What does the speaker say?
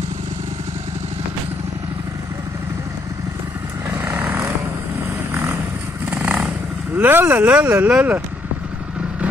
Леле, леле, леле.